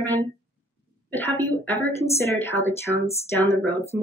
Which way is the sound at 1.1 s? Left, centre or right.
Centre.